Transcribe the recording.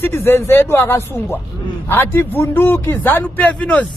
Citizens edu akasungwa, hatibvunduki. ZANU PF.